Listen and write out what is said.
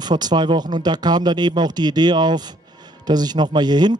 Vor 2 Wochen und da kam dann eben auch die Idee auf, dass ich nochmal hier hin.